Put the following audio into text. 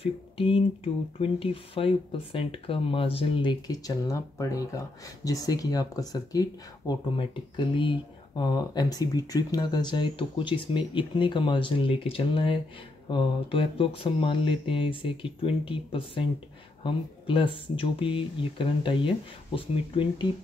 15 to 25% का margin लेके चलना पड़ेगा, जिससे कि आपका circuit automatically MCB trip ना कर जाए। तो कुछ इसमें इतने का मार्जिन लेके चलना है। तो अप्रोक्स हम मान लेते हैं इसे कि 20% हम प्लस जो भी ये करंट I है उसमें 20।